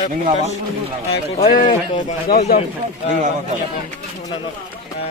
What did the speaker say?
যাও যাও।